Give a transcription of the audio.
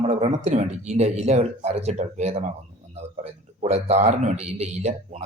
നമ്മുടെ വ്രണത്തിന് വേണ്ടി ഇതിൻ്റെ ഇലകൾ അരച്ചിട്ടാൽ ഭേദമാകുന്നു എന്നവർ പറയുന്നുണ്ട്. കൂടാതെ താരന് വേണ്ടി ഇതിൻ്റെ ഇല.